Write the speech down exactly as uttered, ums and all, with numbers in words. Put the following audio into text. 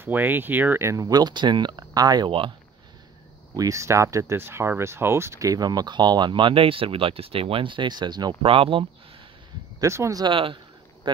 Way here in Wilton, Iowa. We stopped at this Harvest Host, gave him a call on Monday, said we'd like to stay Wednesday, says no problem. This one's uh, been